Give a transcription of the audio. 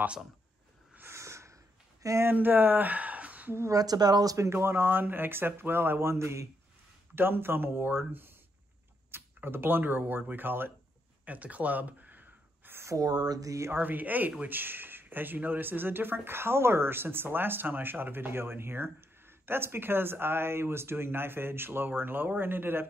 Awesome. And that's about all that's been going on, except, well, I won the Dumb Thumb Award, or the Blunder Award, we call it, at the club, for the RV8, which, as you notice, is a different color since the last time I shot a video in here. That's because I was doing knife edge lower and lower and ended up